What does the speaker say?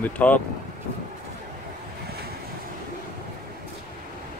The top.